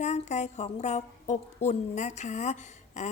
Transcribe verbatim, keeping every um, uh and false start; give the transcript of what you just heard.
ร่างกายของเราอบอุ่นนะคะ